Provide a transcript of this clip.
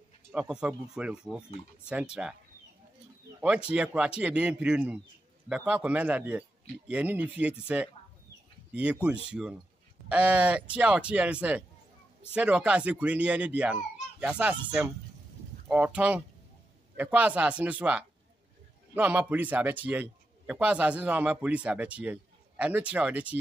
Na ɔkɔfa Buffalofoɔ firi Central. Wɔnkyeɛ koraa kyeɛ bɛyɛ mpire num. Bɛkɔ akɔmɛnda deɛ yɛne ne fie te sɛ deɛ yɛkɔ nsuo no. Kye a ɔkyeɛ no sɛ, sɛdeɛ ɔkaa sɛ kuro no yɛ ne dea no, yɛasase sɛm, ɔretɔn. Yɛkɔ asase no so a, na wama polisi abɛkye yɛn. Yɛkɔ asase no so a, wama polisi abɛkye yɛn. Ɛno kyerɛ a ɔde kye.